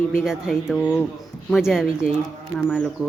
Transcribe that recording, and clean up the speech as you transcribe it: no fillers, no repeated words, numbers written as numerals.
ભેગા થઈ તો મજા આવી જાય મામા લોકો.